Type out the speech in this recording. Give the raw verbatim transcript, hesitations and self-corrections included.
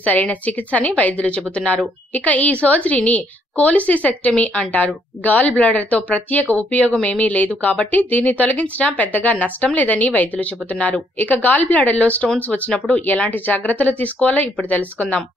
సరైన చికిత్స అని వైద్యులు చెబుతున్నారు. ఇక ఈ సర్జరీని కోలిసిస్టెక్టమీ అంటారు. గాల్ బ్లాడర్ తో ప్రత్యేక ఉపయోగం ఏమీ లేదు కాబట్టి దీన్ని తొలగించినా పెద్దగా నష్టం లేదని వైద్యులు చెబుతున్నారు. ఇక గాల్ బ్లాడర్ లో స్టోన్స్ వచ్చినప్పుడు ఎలాంటి జాగ్రత్తలు తీసుకోవాలో ఇప్పుడు తెలుసుకుందాం.